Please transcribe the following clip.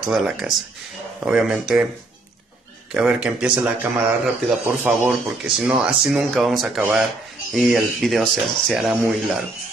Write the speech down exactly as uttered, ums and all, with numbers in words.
Toda la casa. Obviamente, que a ver que empiece la cámara rápida, por favor, porque si no, así nunca vamos a acabar y el video se, se hará muy largo.